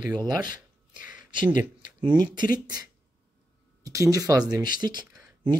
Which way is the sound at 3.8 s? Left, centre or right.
Right.